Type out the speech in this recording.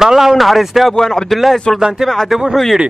Allah u naxariistay abwaan Cabdulaahi Suldaan Timacadde wuxuu yidhi.